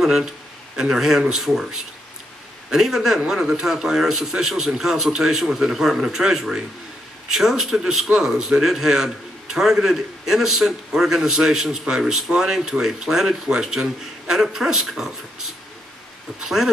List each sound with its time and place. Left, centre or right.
0.0 s a man's voice: centre
2.7 s a man's voice: centre